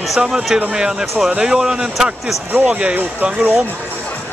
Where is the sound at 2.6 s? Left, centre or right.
Right.